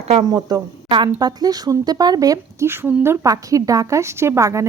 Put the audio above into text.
মতো। কান পাতলে শুনতে পারবে কি সুন্দর পাখির ডাক আসছে বাগানে।